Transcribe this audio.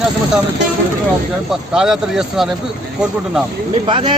నరసింహస్వామిని కోరుకుంటున్నాం, పాదయాత్ర చేస్తున్నారని కోరుకుంటున్నాం. మీ పాదయాత్ర.